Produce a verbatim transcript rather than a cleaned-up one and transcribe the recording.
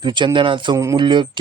चंदनाचं मूल्य.